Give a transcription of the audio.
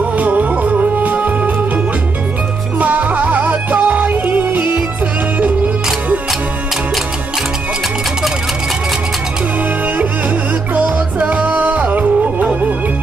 まといつく。太座を。